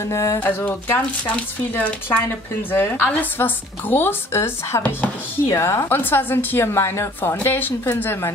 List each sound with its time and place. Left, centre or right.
0.0 s a woman's voice: left
0.4 s a woman's voice: left
1.2 s speech: centre
2.0 s a woman's voice: left